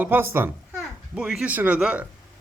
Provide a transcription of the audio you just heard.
Alparslan, bu ikisine de.